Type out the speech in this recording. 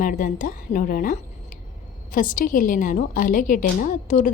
ಮಾಡೋದಂತ ನೋಡೋಣ. ಫಸ್ಟಿಗೆ ಇಲ್ಲಿ ನಾನು ಆಲೂಗೆಡ್ಡೆನ ತುರಿದು.